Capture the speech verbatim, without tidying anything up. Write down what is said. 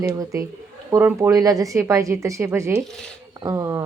होते. पुरणपोळीला जसे पाहिजे तसे भजे.